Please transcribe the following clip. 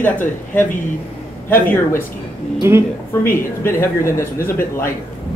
That's a heavier whiskey. Yeah. For me, it's a bit heavier than this one. This is a bit lighter.